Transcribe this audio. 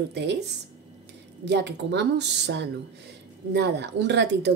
Disfrutéis, ya que comamos sano. Nada, un ratito.